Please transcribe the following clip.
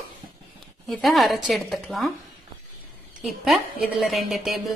இதை அரைச்சி எடுத்துக்கலாம். இப்போ இதில் 2 டேபிள்